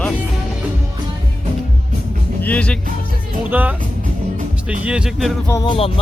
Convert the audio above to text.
Yiyecek burada işte yiyeceklerini falan alanlar.